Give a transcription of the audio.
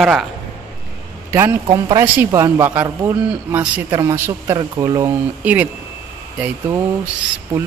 Dan kompresi bahan bakar pun masih termasuk tergolong irit, yaitu 10